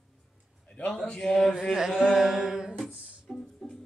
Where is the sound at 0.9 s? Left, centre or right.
Centre.